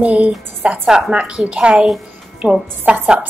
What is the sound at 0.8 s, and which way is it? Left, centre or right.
A woman's voice, centre.